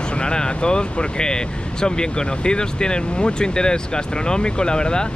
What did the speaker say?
Sonarán a todos porque son bien conocidos, tienen mucho interés gastronómico, la verdad.